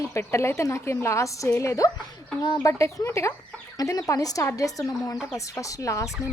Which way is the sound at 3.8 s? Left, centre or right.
Left.